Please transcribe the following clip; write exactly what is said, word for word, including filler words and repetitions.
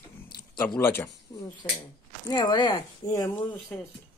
Τα βουλάκια. Ναι, ωραία. Είναι μούλουσες.